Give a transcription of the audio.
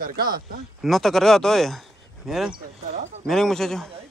Cargada está. No está cargada todavía. Miren, miren, muchachos.